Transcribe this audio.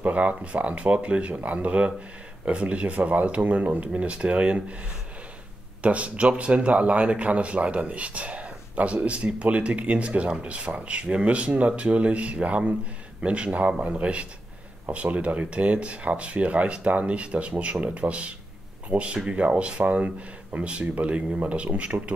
Beraten verantwortlich und andere öffentliche Verwaltungen und Ministerien. Das Jobcenter alleine kann es leider nicht. Also ist die Politik insgesamt ist falsch. Wir müssen natürlich, Menschen haben ein Recht auf Solidarität. Hartz IV reicht da nicht, das muss schon etwas großzügiger ausfallen. Man müsste sich überlegen, wie man das umstrukturiert.